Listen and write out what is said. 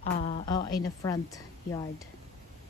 In the front yard.